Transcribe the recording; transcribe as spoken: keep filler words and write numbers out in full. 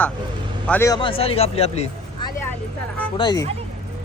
आली का माणसं? आली का आपली आपली? आले आले, चला. कुठं आहे ती?